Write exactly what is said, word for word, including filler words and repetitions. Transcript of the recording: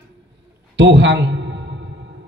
Tuhan.